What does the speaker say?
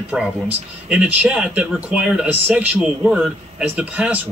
Problems in a chat that required a sexual word as the password.